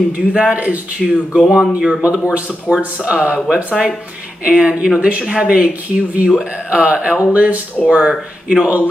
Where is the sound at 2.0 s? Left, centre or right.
Right.